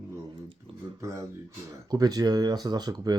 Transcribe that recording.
No, wyprać i tyle. Kupię ci, ja sobie zawsze kupuję.